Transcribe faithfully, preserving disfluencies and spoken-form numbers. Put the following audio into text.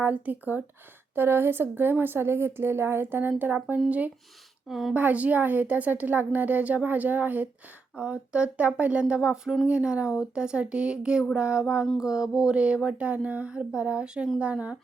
लाल तिखट, तर हे सगळे मसाले घेतलेले आहेत. त्यानंतर आपण जे भाजी आहे त्यासाठी लागणाऱ्या ज्या भाज्या आहेत तर त्या पहिल्यांदा वाफलून घेणार आहोत. त्यासाठी घेवडा, वांगं, बोरे, वाटाणा, हरभरा, शेंगदाणा.